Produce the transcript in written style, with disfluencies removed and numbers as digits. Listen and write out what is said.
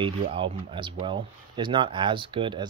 Debut album as well. It's not as good as